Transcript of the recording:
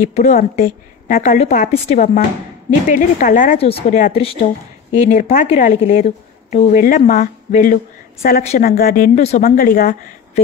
ఇప్పుడు అంతే. నా కళ్ళు పాపిష్టివమ్మా. నీ పెళ్లిని కళ్ళారా చూసుకునే అదృష్టం ఈ నిర్భాగ్యురాలికి లేదు. నువ్వు వెళ్ళమ్మా, వెళ్ళు. సలక్షణంగా నిండు సుమంగళిగా.